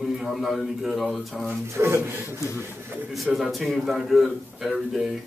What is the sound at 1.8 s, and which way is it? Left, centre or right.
Speech, right.